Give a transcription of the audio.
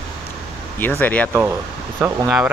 Y eso sería todo. ¿Listo? Un abrazo.